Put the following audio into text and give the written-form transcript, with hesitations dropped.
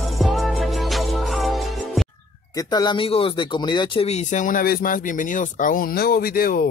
¿Qué tal, amigos de Comunidad Chevy? Sean una vez más bienvenidos a un nuevo video.